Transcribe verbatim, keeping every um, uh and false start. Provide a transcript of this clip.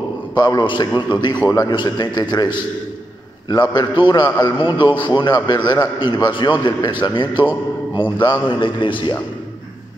Pablo segundo dijo el año setenta y tres, la apertura al mundo fue una verdadera invasión del pensamiento mundano en la Iglesia.